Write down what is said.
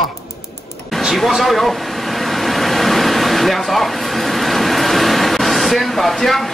起锅烧油，2勺，先把姜。